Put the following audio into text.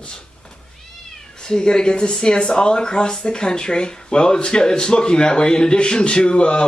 So you're going to get to see us all across the country. Well, it's looking that way. In addition to